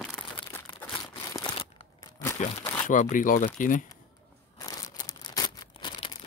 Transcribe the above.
Aqui, ó. Deixa eu abrir logo aqui, né?